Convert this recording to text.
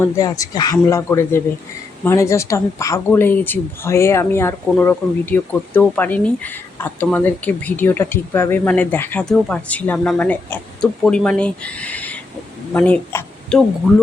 মধ্যে আজকে হামলা করে দেবে। মানে জাস্ট আমি পাগল হয়ে গেছি ভয়ে। আমি আর কোনো রকম ভিডিও করতেও পারিনি, আর তোমাদেরকে ভিডিওটা ঠিকভাবে মানে দেখাতেও পারছিলাম না। মানে এত পরিমাণে, মানে এতগুলো।